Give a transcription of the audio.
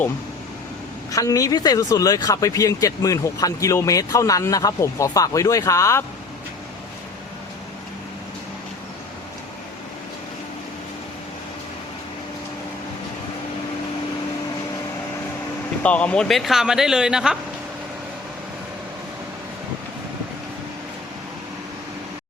ผม คันนี้พิเศษสุดๆเลยขับไปเพียง 76,000 กิโลเมตรเท่านั้นนะครับผมขอฝากไว้ด้วยครับ ติดต่อกับโมดเบสคาร์มาได้เลยนะครับ